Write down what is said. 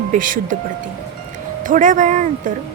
बेशुद्ध पडते. थोड्या वेळानंतर.